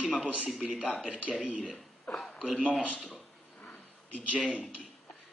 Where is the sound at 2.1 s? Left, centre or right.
Left.